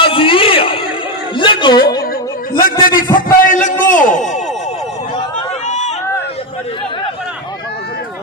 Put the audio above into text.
لڳو، لڳدے دی فتح لڳو۔